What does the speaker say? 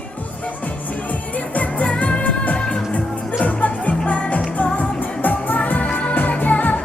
Усмішки щирі серця, дружба всіх перешкоди долає.